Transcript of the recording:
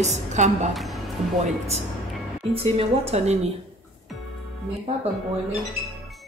Come back and boil it. Nti me water ne ni. Me ba bɛ boil.